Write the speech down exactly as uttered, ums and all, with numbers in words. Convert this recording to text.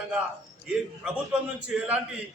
ఏ ప్రభుత్వం నుంచి ఎలాంటి.